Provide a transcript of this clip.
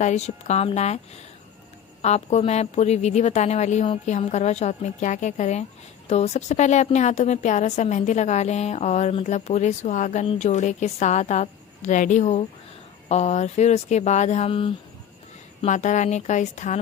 सारी शुभकामनाएं। आपको मैं पूरी विधि बताने वाली हूँ कि हम करवा चौथ में क्या क्या करें। तो सबसे पहले अपने हाथों में प्यारा सा मेहंदी लगा लें और मतलब पूरे सुहागन जोड़े के साथ आप रेडी हो। और फिर उसके बाद हम माता रानी का स्थान।